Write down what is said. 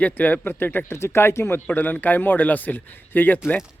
घेतले आहे. प्रत्येक ट्रॅक्टरची काय किंमत पडेल आणि काय मॉडेल असेल हे घेतलं आहे.